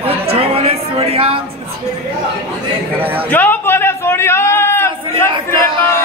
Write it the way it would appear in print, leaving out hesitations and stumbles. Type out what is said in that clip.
जो बोले सोनिया, जो बोले सोनिया।